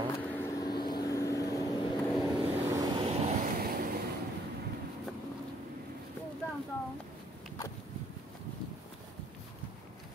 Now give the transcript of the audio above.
故障中。